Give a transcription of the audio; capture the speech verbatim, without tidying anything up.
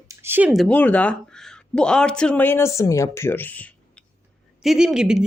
Şimdi burada bu artırmayı nasıl mı yapıyoruz? Dediğim gibi.